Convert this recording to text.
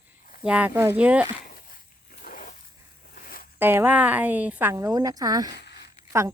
หญ้าก็เยอะ แต่ว่าไอ้ฝั่งนู้นนะคะ ฝั่ง